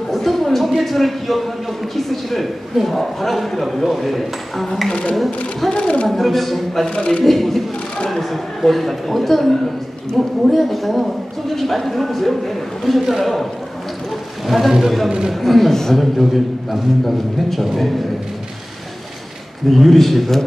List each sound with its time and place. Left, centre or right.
0.1 s a sound: centre
2.0 s a man's voice: centre
5.7 s speech: left
6.0 s a man's voice: centre
14.5 s a man's voice: centre
19.7 s a man's voice: centre